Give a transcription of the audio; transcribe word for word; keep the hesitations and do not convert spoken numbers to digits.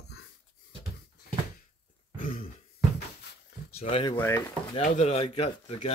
So anyway, now that I got the gas